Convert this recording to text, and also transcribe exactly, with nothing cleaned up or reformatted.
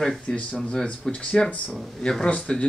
Проект есть, он называется «Путь к сердцу». Я просто